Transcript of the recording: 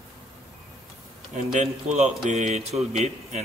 And then pull out the tool bit and